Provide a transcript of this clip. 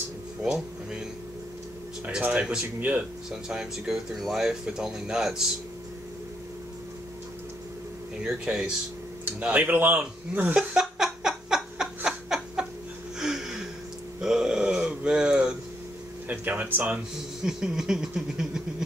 Well, I mean, I guess take what you can get. Sometimes you go through life with only nuts. In your case, nut. Leave it alone. Oh, man. Headgummit, son.